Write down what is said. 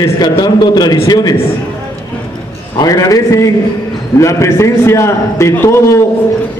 Rescatando Tradiciones. Agradecen la presencia de todo.